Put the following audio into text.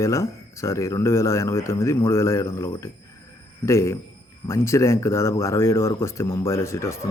2089, 3701. అంటే మంచి ర్యాంక్ దాదాపు 67 వరకు వస్తే ముంబైలో సీట్ వస్తుంది.